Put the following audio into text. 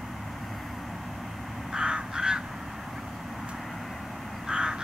(no speech)